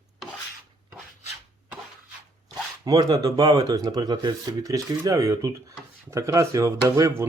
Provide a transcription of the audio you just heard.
Можна додати, ось, наприклад, я собі трішки взяв і отут так раз його вдавив, воно.